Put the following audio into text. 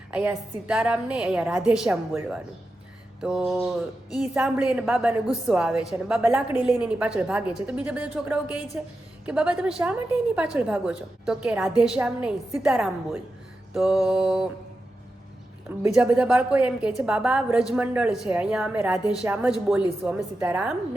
અહીંયા સીતારામ ને અહીંયા રાધેશ્યામ બોલવાનું. તો એ સાંભળીને બાબાને ગુસ્સો આવે છે અને બાબા લાકડી લઈને એની પાછળ ભાગે છે. તો બીજા બધા છોકરાઓ કહે છે કે બાબા, તમે શા માટે એની પાછળ ભાગો છો? તો કે રાધેશ્યામ નહીં, સીતારામ બોલ. તો બીજા બધા બાળકો એમ કહે છે, બાબા, વ્રજમંડળ છે, અહીંયા અમે રાધેશ્યામ જ બોલીશું, અમે સીતારામ.